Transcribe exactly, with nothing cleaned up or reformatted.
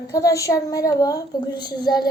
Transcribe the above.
Arkadaşlar merhaba. Bugün sizlerle